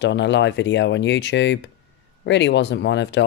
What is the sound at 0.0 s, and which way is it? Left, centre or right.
Speech, left.